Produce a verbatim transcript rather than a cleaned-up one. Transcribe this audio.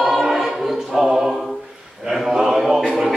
I could talk, and I often.